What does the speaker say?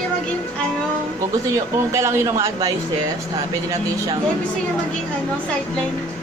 Maging ano, Kung gusto niyo, kung kailangan niyo ng mga advices na pwede natin siyang Kaya gusto niya maging ano, sideline.